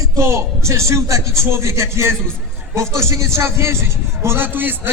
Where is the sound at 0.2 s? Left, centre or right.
Right.